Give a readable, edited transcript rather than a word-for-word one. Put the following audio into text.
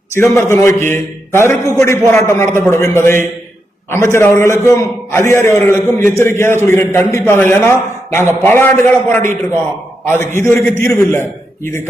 சிதம்பரத்தை நோக்கி கருப்பு கொடி போராட்டம் நடத்தப்படும் என்பதை அமைச்சர் அவர்களுக்கும் அதிகாரி அவர்களுக்கும் எச்சரிக்கையாக சொல்கிறேன். கண்டிப்பாக, ஏன்னா நாங்க பல ஆண்டு காலம் போராடிட்டு இருக்கோம், அதுக்கு இது வரைக்கும் தீர்வு இல்லை. இது.